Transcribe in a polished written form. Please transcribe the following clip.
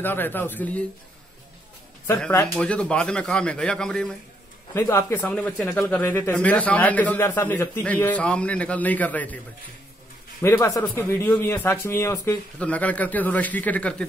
रहता उसके लिए। सर मुझे तो बाद में कहा, मैं गया कमरे में। नहीं तो आपके सामने बच्चे नकल कर रहे थे, मेरे सामने तहसीलदार साहब ने जब्ती की है। सामने नकल नहीं कर रहे थे बच्चे। मेरे पास सर उसके वीडियो भी है, साक्ष्य भी है उसके। तो नकल करते तो रजिस्ट्री करते।